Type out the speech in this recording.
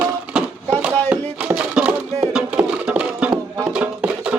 কান্দাইলি তুই মনের মতো ভালোবেসে।